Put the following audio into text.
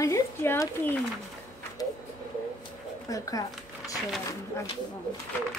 I'm just joking. Oh crap. Shit, I'm wrong.